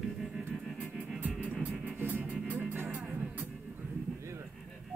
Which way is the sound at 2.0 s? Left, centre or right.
Right.